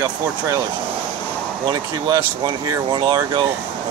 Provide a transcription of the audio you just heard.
Got 4 trailers. One in Key West, one here, one Largo, and